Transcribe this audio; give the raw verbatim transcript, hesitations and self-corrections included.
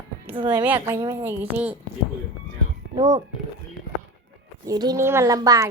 สงสัยไม่อยากไปใช่ไหมอยากอยู่ที่นี่ ลูก อยู่ที่นี่มันลำบาก